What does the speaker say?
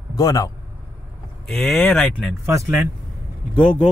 Go now. A right lane, first lane. Go, go.